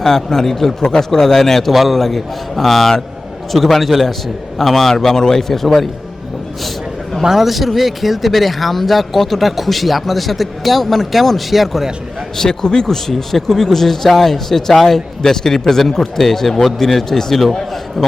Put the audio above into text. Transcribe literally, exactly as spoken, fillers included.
আপনার এটা প্রকাশ করা যায় না, এত ভালো লাগে, আর চোখে পানি চলে আসে আমার বা আমার ওয়াইফের সবারই। বাংলাদেশের হয়ে খেলতে পেরে হামজা কতটা খুশি, আপনাদের সাথে মানে কেমন শেয়ার করে আসলে? সে খুবই খুশি, সে খুবই খুশি, সে চায় সে চায় দেশকে রিপ্রেজেন্ট করতে, সে বহুত দিনের চেয়েছিল এবং।